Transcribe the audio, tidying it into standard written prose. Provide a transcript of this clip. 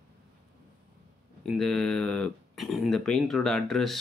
இந்த பெயிண்டரோட அட்ரஸ்.